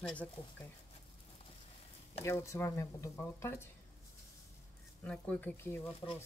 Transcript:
Закупкой. Я вот с вами буду болтать на кое-какие вопросы.